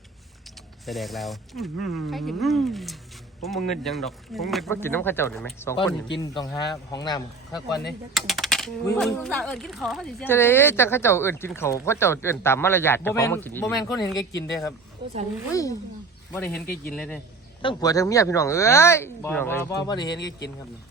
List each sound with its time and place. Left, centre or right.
0.9 s speech: centre
8.1 s speech: centre
15.0 s speech: centre
16.3 s speech: centre